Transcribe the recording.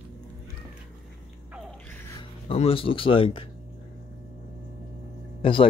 Almost looks like it's like.